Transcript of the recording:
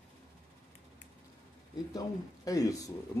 Então, é isso.